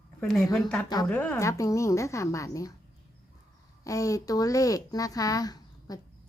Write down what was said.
เพิ่นให้เพิ่นตัดเอาเด้อ จับนิ่งๆเด้อค่ะบาทนี้ไอตัวเลขนะคะ